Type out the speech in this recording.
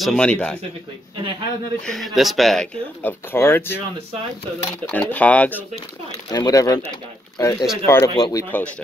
Some money back. And I had another trainer This bag of cards on the side, so I don't need to and pogs and whatever is part of what we posted.